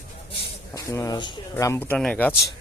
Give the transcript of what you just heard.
আপনার রামবুটানের গাছ।